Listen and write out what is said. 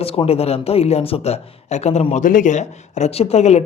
ಸೇರಿಸ್ಕೊಂಡಿದ್ದಾರೆ ಅಂತ ಇಲ್ಲಿ ಅನಿಸುತ್ತೆ. ಯಾಕಂದ್ರೆ ಮೊದಲಿಗೆ ರಕ್ಷಿತಾಗೆ.